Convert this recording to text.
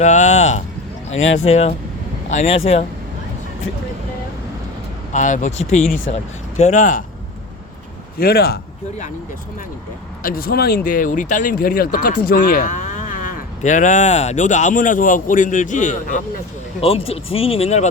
별아, 안녕하세요. 안녕하세요. 아, 뭐 집회 일이 있어가지고. 별아, 별아. 별이 아닌데 소망인데. 아니, 소망인데 우리 딸내미 별이랑 똑같은 종이에요. 아, 별아, 너도 아무나 좋아하고 꼬리 흔들지? 아무나 좋아해. 엄청 주인이 맨날.